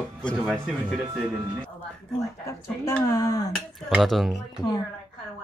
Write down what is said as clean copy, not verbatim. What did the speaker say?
먼저 말씀을 드렸어야 되는데. 딱 적당한. 원하던 어.